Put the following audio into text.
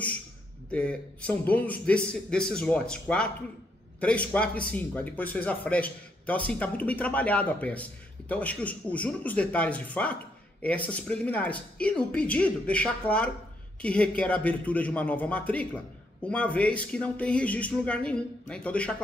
São donos desses lotes, 4, 3, 4 e 5. Aí depois fez a frecha. Então, assim, está muito bem trabalhada a peça. Então, acho que os únicos detalhes, de fato, é essas preliminares. E no pedido, deixar claro que requer a abertura de uma nova matrícula, uma vez que não tem registro em lugar nenhum, né? Então, deixar claro.